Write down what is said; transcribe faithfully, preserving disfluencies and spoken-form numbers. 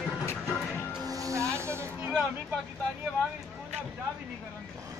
मैं तो इतनी हरामी पाकिस्तानी अवाम इसको ना भी नहीं करन।